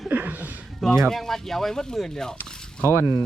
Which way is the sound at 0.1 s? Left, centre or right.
Right.